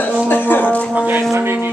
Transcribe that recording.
Okay, let me.